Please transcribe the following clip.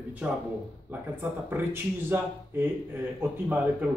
Diciamo la calzata precisa e ottimale per